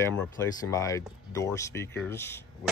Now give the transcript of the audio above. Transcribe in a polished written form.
I'm replacing my door speakers.